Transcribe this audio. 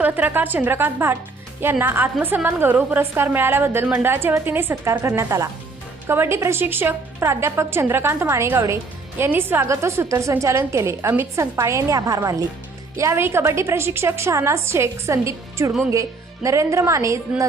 पत्रकार चंद्रकांत भाट यांना आत्मसन्मान गौरव पुरस्कार मिळाल्याबद्दल मंडळाच्या वतीने सत्कार करण्यात आला. कबड्डी प्रशिक्षक प्राध्यापक चंद्रकांत मानेगावडे यांनी स्वागत व सूत्रसंचालन केले. अमित संगपाळ यांनी आभार मानले. यावेळी कबड्डी प्रशिक्षक शहानाज शेख, संदीप चुडमुंगे, नरेंद्र माने.